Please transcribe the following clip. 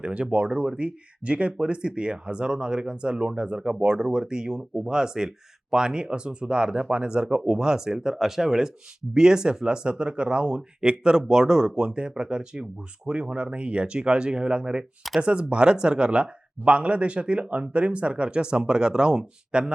म्हणजे बॉर्डरवरती जी काही परिस्थिती आहे, हजारो नागरिकांचा लोंढा जर का बॉर्डरवरती येऊन उभा असेल, पाणी असून सुद्धा अर्ध्या पाण्यात जर का उभा असेल, तर अशा वेळेस BSFला सतर्क राहून एकतर बॉर्डरवर कोणत्याही प्रकारची घुसखोरी होणार नाही याची काळजी घ्यावी लागणार आहे. तसंच भारत सरकारला बांगलादेशातील अंतरिम सरकारच्या संपर्कात राहून त्यांना